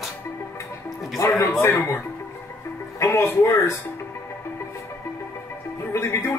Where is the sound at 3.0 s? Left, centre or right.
Left.